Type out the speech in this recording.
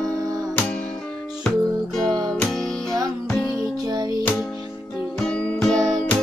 Syurgawi yang dicari dilanda.